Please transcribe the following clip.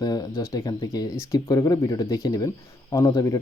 Just এখান থেকে skip করে করে ভিডিওটা দেখে নেবেন, অন্যথা ভিডিওটা।